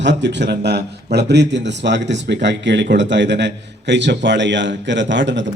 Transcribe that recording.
ಅಧ್ಯಕ್ಷರನ್ನ ಬಹಳ ಪ್ರೀತಿಯಿಂದ ಸ್ವಾಗತಿಸಬೇಕಾಗಿ ಕೇಳಿಕೊಳ್ಳುತ್ತಾ ಇದ್ದೇನೆ. ಕೈ ಚಪ್ಪಾಳೆಯ ಕರತಾಡನದ.